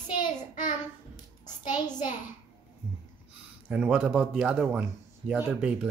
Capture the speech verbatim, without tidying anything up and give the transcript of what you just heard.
Says um stays there. And what about the other one? The other Beyblade?